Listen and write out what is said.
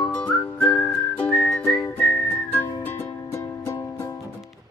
(no speech)